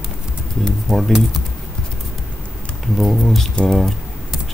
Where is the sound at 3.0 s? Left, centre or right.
Centre.